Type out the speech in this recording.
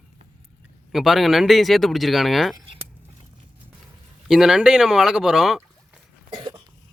இங்கே பாருங்கள், நண்டையும் சேர்த்து பிடிச்சிருக்கானுங்க. இந்த நண்டையும் நம்ம வளர்க்க போகிறோம்.